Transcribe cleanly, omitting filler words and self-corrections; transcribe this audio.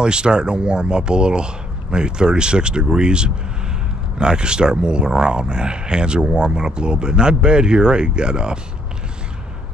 Starting to warm up a little, maybe 36 degrees. Now I can start moving around, man. Hands are warming up a little bit. Not bad here. I got a